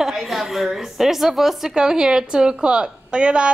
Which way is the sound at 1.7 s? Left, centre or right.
Centre.